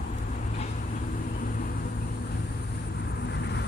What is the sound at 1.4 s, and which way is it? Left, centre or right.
Vehicle, left.